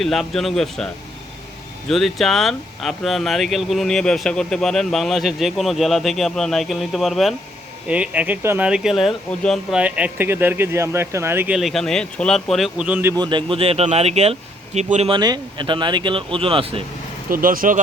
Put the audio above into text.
লাভজনক ব্যবসা। যদি চান আপনারা নারিকেলগুলো নিয়ে ব্যবসা করতে পারেন। বাংলাদেশের যে কোনো জেলা থেকে আপনারা নারকেল নিতে পারবেন। এই এক একটা নারিকেলের ওজন প্রায় 1 থেকে 1.5 কেজি। আমরা একটা নারিকেল এখানে ছোলার পরে ওজন দিব, দেখবো যে এটা নারিকেল কি পরিমাণে একটা নারিকেলের ওজন আছে। তো দর্শক।